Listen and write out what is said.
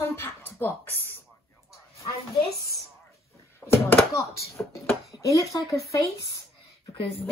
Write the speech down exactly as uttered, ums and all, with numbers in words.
Compact box. And this is what I've got. It looks like a face because